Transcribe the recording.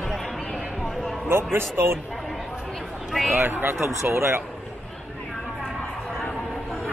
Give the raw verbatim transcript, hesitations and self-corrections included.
Lốp Bridgestone. Đây, các thông số đây ạ.